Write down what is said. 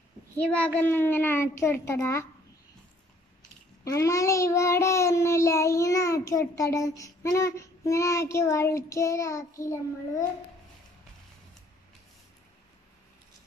ഈ ഭാഗം ഇങ്ങനെ ആക്കി കൊടുത്തടാ. നമ്മൾ ഇവിടെ ഒന്ന് ലൈനാക്കി കൊടുത്തടാ. ഇങ്ങനെ ഇങ്ങനെ ആക്കി വഴുക്കേലാക്കി നമ്മള്.